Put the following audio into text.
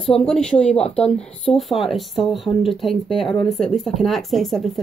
So I'm going to show you what I've done so far. It's still 100 times better, honestly. At least I can access everything.